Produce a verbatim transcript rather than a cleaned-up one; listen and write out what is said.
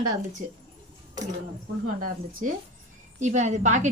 இருந்துச்சு, இது ஃபுல் ஹேண்டாக இருந்துச்சு. இப்போ இது பாக்கெட்.